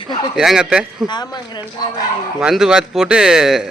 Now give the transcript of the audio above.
ஏங்க அத்தை? ஆமாங்க, 2 ரூபா தான். வந்து பார்த்து போட்டு.